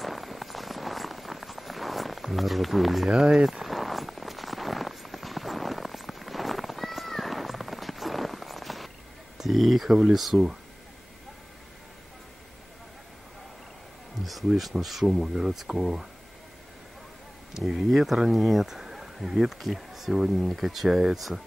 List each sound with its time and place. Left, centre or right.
0.0 s rain on surface: centre
3.1 s speech: centre
3.6 s rain on surface: centre
9.4 s speech: centre
14.2 s speech: centre
15.0 s speech: centre
17.8 s speech: centre